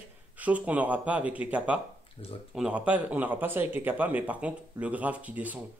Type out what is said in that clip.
Chose qu'on n'aura pas avec les Kappa. Exact. On n'aura pas ça avec les Kappa, mais par contre, le grave qui descend.